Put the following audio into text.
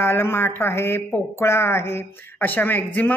लाल माठ आहे, पोकळा आहे, अशा मॅक्झिमम.